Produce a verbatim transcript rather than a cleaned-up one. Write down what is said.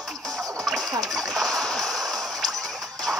Probably.